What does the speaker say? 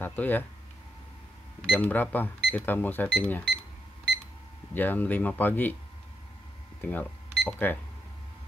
Satu ya. Jam berapa kita mau settingnya? Jam 5 pagi. Tinggal oke.